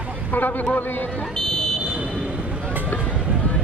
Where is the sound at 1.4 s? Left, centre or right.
Centre.